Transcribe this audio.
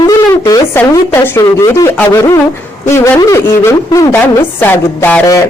ಎಂದಿನಂತೆ ಸಂಗೀತ ಶೃಂಗೇರಿ ಅವರು ಈ ಒಂದು ಈವೆಂಟ್ನಿಂದ ಮಿಸ್ ಆಗಿದ್ದಾರೆ.